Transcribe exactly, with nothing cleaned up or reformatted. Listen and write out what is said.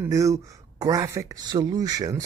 New graphic solutions.